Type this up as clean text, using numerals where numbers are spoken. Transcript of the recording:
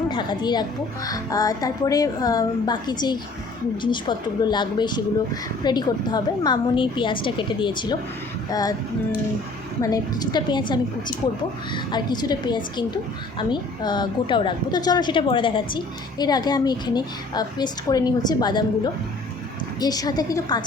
ঢাকা দিয়ে রাখবো। তারপরে বাকি যেই জিনিসপত্রগুলো লাগবে সেগুলো রেডি করতে হবে। মামুনি পেঁয়াজটা কেটে দিয়েছিল, মানে কিছুটা পেঁয়াজ আমি কুচি করব আর কিছুটা পেঁয়াজ কিন্তু আমি গোটাও রাখবো। তো চলো সেটা পরে দেখাচ্ছি। এর আগে আমি এখানে পেস্ট করে নিই হচ্ছে বাদামগুলো। এর সাথে কিছু কাঁচা।